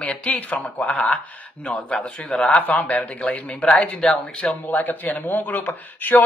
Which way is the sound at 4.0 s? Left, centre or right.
Left.